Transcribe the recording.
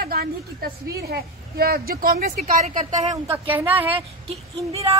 गांधी की तस्वीर है। जो कांग्रेस के कार्यकर्ता है उनका कहना है कि इंदिरा